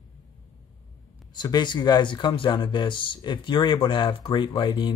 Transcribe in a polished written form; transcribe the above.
So basically, guys, it comes down to this. If you're able to have great lighting